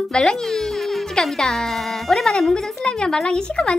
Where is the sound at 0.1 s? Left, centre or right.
Centre.